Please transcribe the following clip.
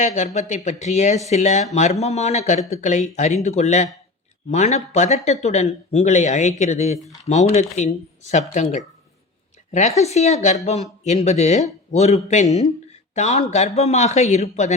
கர்ப்பத்தை பற்றிய சில மர்மமான கருத்துக்களை அறிந்து கொள்ள மனப்பதட்டத்துடன் உங்களை அழைக்கிறது மௌனத்தின் சப்தங்கள். ரகசிய கர்ப்பம் என்பது ஒரு பெண் தான் கர்ப்பமாக இருப்பதனை.